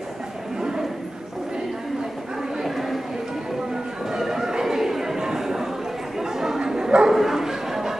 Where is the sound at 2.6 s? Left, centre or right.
Centre.